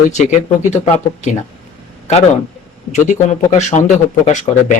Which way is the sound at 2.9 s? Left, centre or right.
Left.